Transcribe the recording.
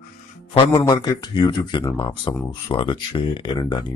Farmer market YouTube ચેનલમાં આપ સૌનું સ્વાગત છે. એરંડાની